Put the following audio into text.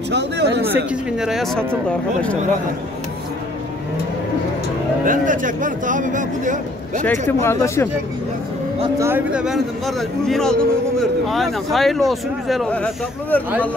58 bin liraya satıldı arkadaşlar bakın. Ben de çek, ben abi ben bu diyor. Çektim kardeşim. Bak sahibi de benimdim kardeş. Uygun aldım, uygun verdim. Aynen, hayırlı olsun, güzel olmuş. Hesaplı verdim vallahi.